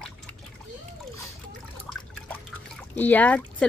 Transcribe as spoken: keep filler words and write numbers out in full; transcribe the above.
Y ya se